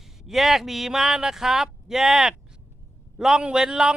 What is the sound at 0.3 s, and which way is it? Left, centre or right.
A man's voice, centre.